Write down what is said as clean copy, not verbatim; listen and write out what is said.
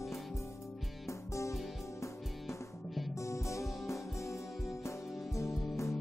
(no speech)